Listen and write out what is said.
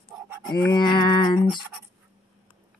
And